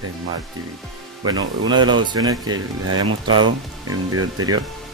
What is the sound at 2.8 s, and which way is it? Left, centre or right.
Speech, right.